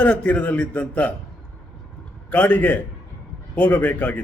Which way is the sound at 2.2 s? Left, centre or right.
Left.